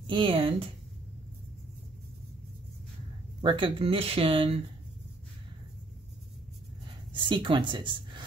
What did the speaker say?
and recognition sequences.